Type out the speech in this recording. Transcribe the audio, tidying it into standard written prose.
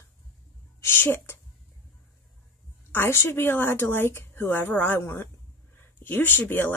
Shit. I should be allowed to like whoever I want. You should be allowed.